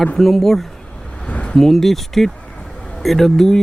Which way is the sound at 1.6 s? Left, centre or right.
Centre.